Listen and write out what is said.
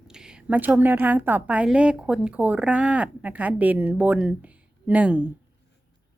มาชมแนวทางต่อไปเลขคนโคราชนะคะ เด่นบน 1